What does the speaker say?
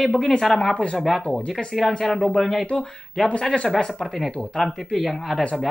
Begini cara menghapus sob ya tuh. Jika siaran-siaran double-nya itu dihapus aja sob ya, seperti ini tuh. Trans TV yang ada sob ya.